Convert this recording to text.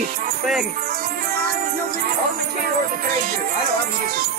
Big. On my channel or the crazy. I don't have a YouTube.